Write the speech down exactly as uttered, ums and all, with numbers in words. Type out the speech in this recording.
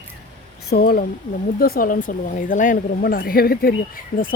சோளம், இந்த முத்த சோளம்னு சொல்லுவாங்க. இதெல்லாம் எனக்கு ரொம்ப நிறையவே தெரியும். இந்த.